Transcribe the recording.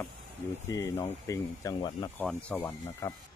อยู่ที่หนองปิงจังหวัดนครสวรรค์นะครับ